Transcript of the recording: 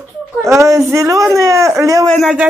Зеленая левая нога.